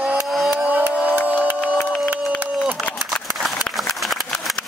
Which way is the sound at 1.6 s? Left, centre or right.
Centre.